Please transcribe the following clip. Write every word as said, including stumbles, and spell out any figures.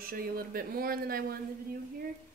Show you a little bit more and then I will end the video here.